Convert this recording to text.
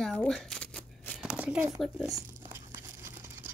So guys, look at this.